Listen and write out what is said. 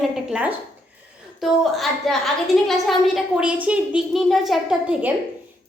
একটা ক্লাস। তো আজ আগের দিনের ক্লাসে আমি যেটা করিয়েছি দিক নির্ণয় চ্যাপ্টার থেকে।